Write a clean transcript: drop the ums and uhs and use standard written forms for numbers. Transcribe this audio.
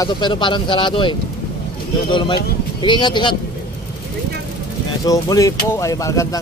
Pero parang sarado eh. Yung Dolomite. Sige, ingat, ingat. So muli po ay magandang